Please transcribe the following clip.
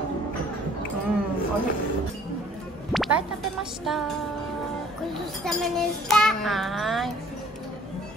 うん、おいしい。いっぱい食べました。ごちそうさまでした。はーい。